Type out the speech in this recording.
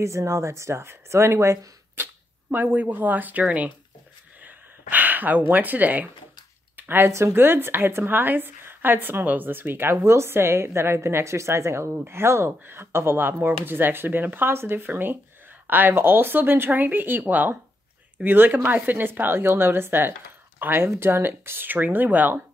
And all that stuff. So anyway, my weight loss journey. I went today. I had some goods, I had some highs, I had some lows this week. I will say that I've been exercising a hell of a lot more, which has actually been a positive for me. I've also been trying to eat well. If you look at MyFitnessPal, you'll notice that I have done extremely well.